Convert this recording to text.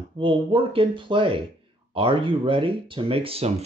We'll work and play. Are you ready to make some